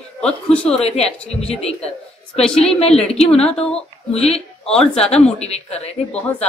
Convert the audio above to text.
बहुत खुश हो रहे थे एक्चुअली मुझे देखकर। स्पेशली मैं लड़की हूँ ना, तो मुझे और ज़्यादा मोटिवेट कर रहे थे, बहुत ज़्यादा।